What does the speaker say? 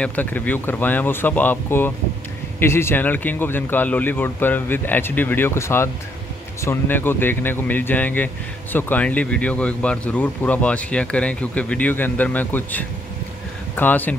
अब तक रिव्यू करवाए हैं वो सब आपको इसी channel king of Jhankar Lollywood पर with HD video के साथ सुनने को देखने को मिल जाएंगे। So kindly video को एक बार ज़रूर पूरा वॉच किया करें, क्योंकि वीडियो के अंदर मैं कुछ खास।